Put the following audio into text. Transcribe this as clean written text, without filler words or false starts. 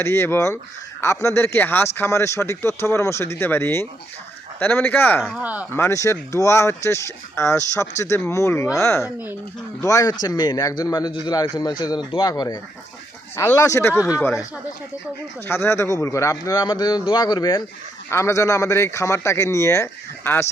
এবং আপনাদেরকে হাঁস খামারের সঠিক তথ্য পরামর্শ দিতে পারি, তাই না মনিকা? হ্যাঁ। মানুষের দোয়া হচ্ছে সবচেয়ে মূল। হ্যাঁ, দোয়াই হচ্ছে মেন। একজন মানুষ যদি আরেকজন মানুষের জন্য দোয়া করে, আল্লাহ সেটা কবুল করে, সাথে সাথে কবুল করে। সাথে সাথে কবুল করে। আপনারা আমাদের জন্য দোয়া করবেন, আমরা যেন আমাদের এই খামারটাকে নিয়ে।